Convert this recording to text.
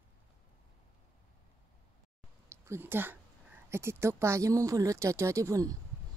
พุ้นจ้ะ ไอ้ที่ตกปลาอยู่มุมพุ้น รถจอดๆ อยู่พุ้น